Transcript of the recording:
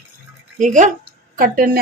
ಈಗ ಕಟ್ಟನ್ನೇ.